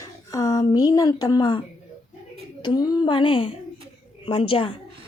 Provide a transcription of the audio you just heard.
ಮೀನನ ತಮ್ಮ ತುಂಬಾ ಮಂಜ.